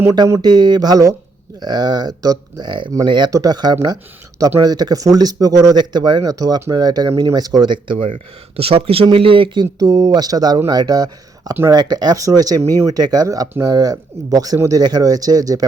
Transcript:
মোটামুটি ভালো, তো মানে এতটা খারাপ না। তো আপনারা এটাকে ফুল ডিসপ্লে করেও দেখতে পারেন অথবা আপনারা এটাকে মিনিমাইজ করে দেখতে পারেন। তো সব কিছু মিলিয়ে কিন্তু ওয়াচটা দারুণ। আর এটা আপনার একটা অ্যাপস রয়েছে মিউ টেকার, আপনার বক্সের মধ্যে লেখা রয়েছে যে।